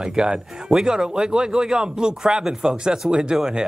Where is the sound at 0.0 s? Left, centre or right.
Centre.